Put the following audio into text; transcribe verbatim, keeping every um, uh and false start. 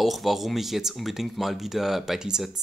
Auch warum ich jetzt unbedingt mal wieder bei dieser